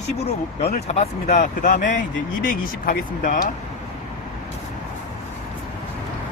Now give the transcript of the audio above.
20으로 면을 잡았습니다. 그 다음에 이제 220 가겠습니다.